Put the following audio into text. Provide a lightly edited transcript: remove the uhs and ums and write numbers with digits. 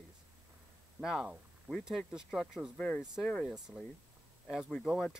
Now, we take the structures very seriously as we go into